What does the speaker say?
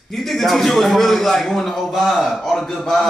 Do you think the teacher was really like ruin the whole vibe, all the good vibes?